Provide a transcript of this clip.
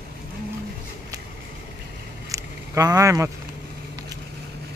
कहाँ है मत।